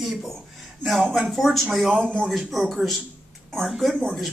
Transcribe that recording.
People. Now, unfortunately, all mortgage brokers aren't good mortgage